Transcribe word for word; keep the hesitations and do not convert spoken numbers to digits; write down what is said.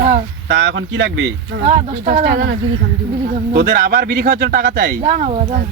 তা এখন কি লাগবে? দশ টাকা দাও না, বিড়ি খাম, বিড়ি খাম। তোদের আবার বিড়ি খাওয়ার জন্য টাকা চাই? দাও না বাবা, দাও না।